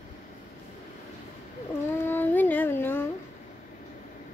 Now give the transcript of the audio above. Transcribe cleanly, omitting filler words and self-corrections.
Oh, we never know.